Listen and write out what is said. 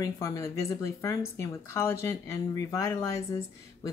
Formula visibly firm skin with collagen and revitalizes with